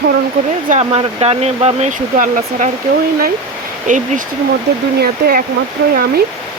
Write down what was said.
স্মরণ করে যে আমার ডানে বামে শুধু আল্লাহ ছাড়া আর কেউই নাই, এই বৃষ্টির মধ্যে দুনিয়াতে একমাত্রই আমি।